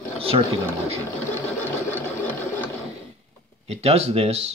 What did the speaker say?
circular motion. It does this